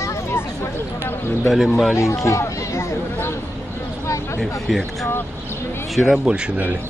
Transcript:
Дали маленький эффект. Вчера больше дали.